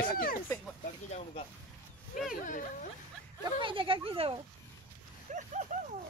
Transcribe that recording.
Kaki kepit buat. Kaki jangan buka. Kepit je kaki tu.